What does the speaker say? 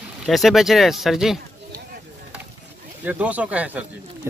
कैसे बेच रहे हैं सर जी? ये 200 का है सर जी।